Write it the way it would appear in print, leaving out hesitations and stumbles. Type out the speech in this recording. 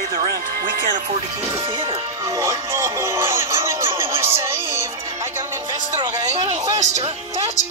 The rent. We can't afford to keep the theater. We're saved. I got an investor, okay? An investor? That's